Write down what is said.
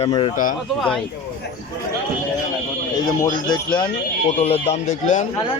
ক্যামেরাটা। এই যে মরিচ দেখলেন, পটলের দাম দেখলেন।